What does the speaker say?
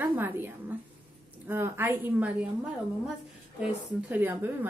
მარიამმა. აი იმ მარიამმა, რომელმაც ეს მთელი ამბები.